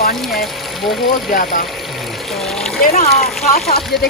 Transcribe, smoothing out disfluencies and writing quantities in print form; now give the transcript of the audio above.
पानी है बहुत ज़्यादा। तो ये ना साथ साथ ये।